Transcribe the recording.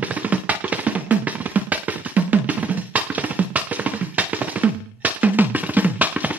(no speech)